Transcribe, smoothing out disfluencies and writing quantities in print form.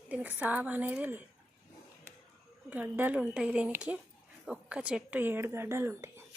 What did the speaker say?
దీనికి సావు అనేది లేదు. గడ్డలు ఉంటాయి దీనికి. ఒక్క చెట్టు 7 గడ్డలు ఉంటాయి.